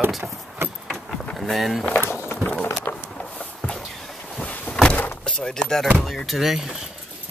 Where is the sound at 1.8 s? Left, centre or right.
Left.